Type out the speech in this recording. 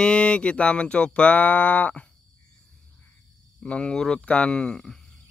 Ini kita mencoba mengurutkan.